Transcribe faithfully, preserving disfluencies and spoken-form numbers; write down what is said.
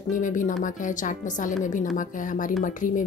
चटनी में भी नमक है, चाट मसाले में भी नमक है, हमारी मटरी में।